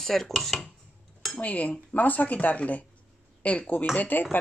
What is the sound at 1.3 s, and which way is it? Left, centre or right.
Speech, left.